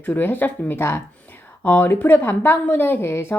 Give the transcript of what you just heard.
제출을 했었습니다. 리플의 반박문에 대해서.